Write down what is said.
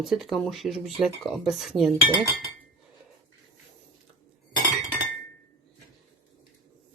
Tylko musi już być lekko obeschnięty.